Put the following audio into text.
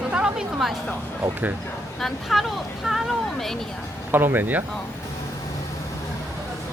타로 빙수 맛있어. 오케이. 난 타로 매니아. 타로 매니아? 어.